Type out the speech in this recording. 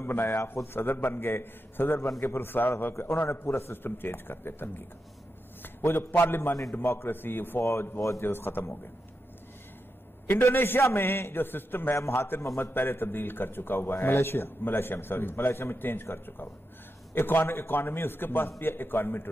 बनाया, खुद सदर बन गए, सदर बन के फिर सारा उन्होंने पूरा सिस्टम चेंज कर दिया टर्की का। वो जो पार्लिमानी डेमोक्रेसी, फौज वौज जो खत्म हो गए। इंडोनेशिया में जो सिस्टम है, महातिर मोहम्मद पहले तब्दील कर चुका हुआ है। मलेशिया में, सॉरी, मलेशिया में चेंज कर चुका हुआ है। इकोनॉमी उसके पास भी है, इकोनॉमी।